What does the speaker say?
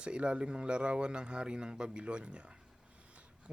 Sa ilalim ng larawan ng hari ng Babylonia.